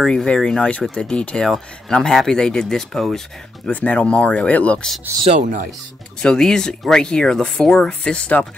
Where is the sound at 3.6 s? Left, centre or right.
Centre.